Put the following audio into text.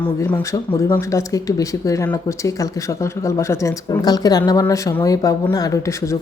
মুরগির মাংসটা আজকে একটু বেশি করে রান্না করছি। কালকে সকাল সকাল বাসা চেঞ্জ করব, কালকে রান্না বান্নার সময়ই পাবো না, আর ওইটা সুযোগ।